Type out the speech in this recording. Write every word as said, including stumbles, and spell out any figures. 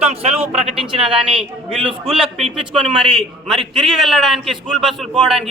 సెలవు ప్రకటించినా గానీ వీళ్ళు స్కూళ్ళకు పిలిపించుకొని మరి మరి తిరిగి వెళ్ళడానికి స్కూల్ బస్సులు పోవడానికి.